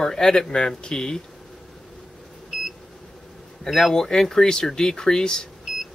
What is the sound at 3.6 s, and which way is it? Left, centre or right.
Speech, centre.